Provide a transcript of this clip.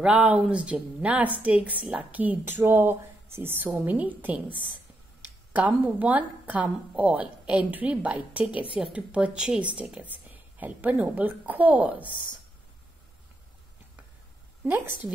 Rounds, gymnastics, lucky draw. See, so many things. Come one, come all. Entry by tickets. You have to purchase tickets. Help a noble cause. Next,